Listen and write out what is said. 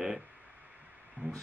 Mon.